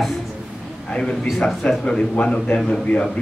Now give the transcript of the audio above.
I will be successful if one of them will be a